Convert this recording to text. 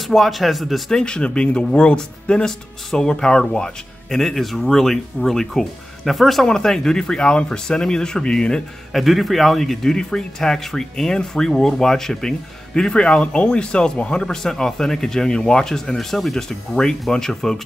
This watch has the distinction of being the world's thinnest solar-powered watch, and it is really, really cool. Now, first I want to thank Duty Free Island for sending me this review unit. At Duty Free Island, you get duty-free, tax-free, and free worldwide shipping. Duty Free Island only sells 100% authentic and genuine watches, and they're simply just a great bunch of folks.